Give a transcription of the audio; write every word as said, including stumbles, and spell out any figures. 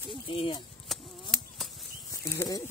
Iya.